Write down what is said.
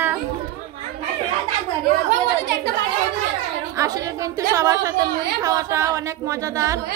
আসলে কিন্তু সবার সাথে মুড়ি খাওয়াটা অনেক মজাদার।